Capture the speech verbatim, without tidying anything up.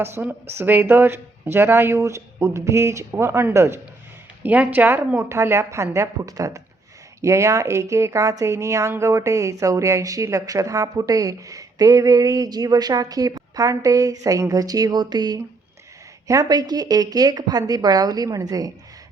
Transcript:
पासून स्वेदज, जरायुज, उद्भिज व अंडज या चार मोठाल्या फांद्या फुटतात. यया एकेकाचेनि आंगवटे चौऱ्याऐंशी लक्ष धा फुटे ते वेळी जीवशाखी फांटे सैंघची होती. ह्यापैकी एक एक फांदी बळावली म्हणजे.